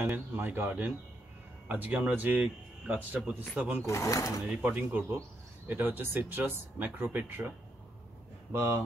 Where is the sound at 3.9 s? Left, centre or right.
Left.